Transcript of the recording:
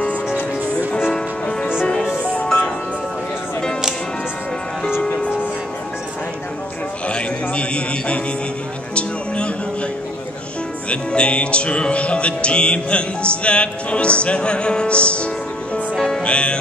I need to know the nature of the demons that possess man.